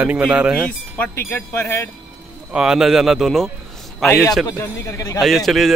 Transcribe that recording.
Planning बना रहे हैं। पर टिकट पर हेड, आना जाना दोनों। आइए जर्नी करके दिखाते हैं। आइए चलिए।